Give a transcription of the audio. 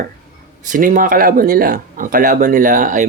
Sino yung mga kalaban nila? Ang kalaban nila ay